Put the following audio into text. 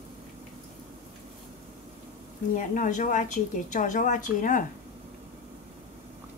Nhẹ nó rau á chị chỉ cho rau á chị nữa.